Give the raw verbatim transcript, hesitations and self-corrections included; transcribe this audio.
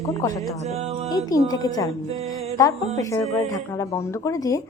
কষাতে হবে, এই তিন থেকে চার মিনিট। তারপর প্রেশার কুকারের ঢাকনাটা বন্ধ করে দিয়ে।